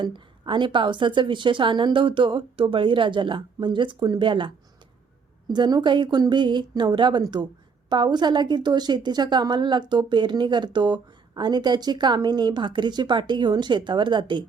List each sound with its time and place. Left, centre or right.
0.0 s a woman's voice: right
5.5 s a woman's voice: right